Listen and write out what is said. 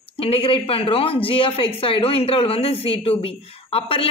Integrate பண்ணுறோம், G of X ஆகிடும். Interval வந்து C to be. Upper.